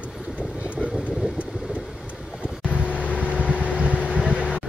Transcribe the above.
(no speech)